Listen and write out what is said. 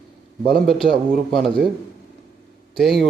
பலம் பெற்ற அவ்வுறுப்பானது தேங்கி.